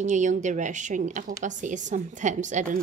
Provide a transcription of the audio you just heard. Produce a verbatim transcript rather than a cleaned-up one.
Nyo yung direction. Ako kasi is sometimes, I don't.